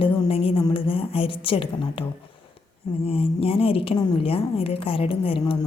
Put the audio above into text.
ഉണ്ടെങ്കിൽ നമ്മളിത് അരിച്ചെടുക്കണം കേട്ടോ. ഞാൻ അരിക്കണമൊന്നുമില്ല, അതിൽ കരടും കാര്യങ്ങളൊന്നും.